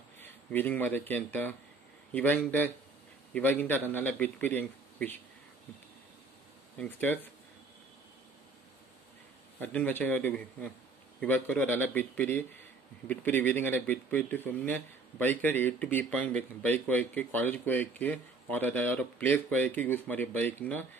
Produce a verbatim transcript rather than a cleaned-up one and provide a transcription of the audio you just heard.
Wheeling ಮಾಡೋಕ್ಕೆ ಅಂತ. ಇವಾಗಿಂದ ಇವಾಗಿಂದ ಅದನ್ನೆಲ್ಲ ಬಿಟ್ಬಿಡಿ Young wish youngsters. ಹದಿನೆಂಟು ವರ್ಷ ಯುವಕರು ಅದೆಲ್ಲ ಬಿಟ್ಬಿಡಿ ಬಿಟ್ಬಿಡಿ ವೀಲಿಂಗ್ ಎಲ್ಲ ಬಿಟ್ಬಿಟ್ಟು ಸುಮ್ಮನೆ ಬೈಕಲ್ಲಿ A to B point ಬೇಕು. ಬೈಕ್ ಹೋಗೋಕ್ಕೆ, ಕಾಲೇಜ್ಗೆ ಹೋಗೋಕ್ಕೆ, ಆರ್ ಅದು ಯಾವ್ದಾದ್ರು ಪ್ಲೇಸ್ಗೆ ಹೋಗೋಕ್ಕೆ ಯೂಸ್ ಮಾಡಿ ಬೈಕ್ನ.